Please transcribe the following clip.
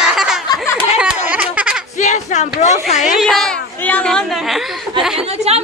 Sí es sabrosa ella. ¿Y a dónde?